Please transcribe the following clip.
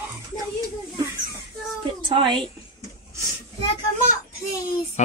No, you go down. It's a bit tight. Now come up, please.